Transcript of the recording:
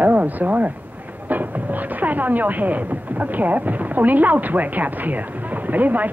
Oh, I'm sorry. What's that on your head? A cap. Only louts wear caps here. If any of my